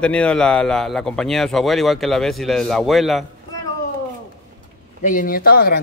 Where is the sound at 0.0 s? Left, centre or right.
Centre.